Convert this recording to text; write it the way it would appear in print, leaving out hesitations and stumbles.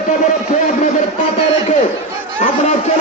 অবরোধ খেয়ে আপনাদের পাতা রেখে আপনার।